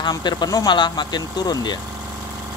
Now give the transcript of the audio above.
Hampir penuh malah makin turun dia.